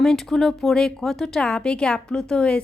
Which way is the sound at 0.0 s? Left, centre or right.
Centre.